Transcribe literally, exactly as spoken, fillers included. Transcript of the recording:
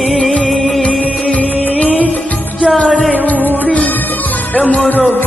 যারে উড়ি এ মোর।